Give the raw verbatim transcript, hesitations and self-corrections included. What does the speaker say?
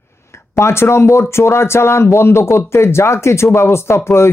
পাঁচ নম্বর, চোরাচালান বন্ধ করতে যা কিছু ব্যবস্থা প্রয়োজন।